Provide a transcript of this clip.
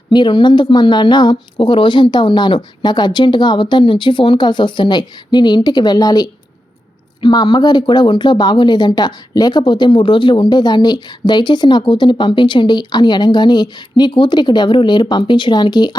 మీరున్నందుకు మందన్న ఒక రోజంతా ఉన్నాను. నాకు అర్జెంటుగా అవతల నుంచి ఫోన్ కాల్స్ వస్తున్నాయి. నేను ఇంటికి వెళ్ళాలి. మా అమ్మగారికి కూడా ఒంట్లో బాగోలేదంట. లేకపోతే 3 రోజులు ఉండేదాన్ని. దయచేసి నా కూతుర్ని పంపించండి అని అనగానే, నీ కూతురు ఇక్కడ ఎవరూ లేరు పంపించడానికి.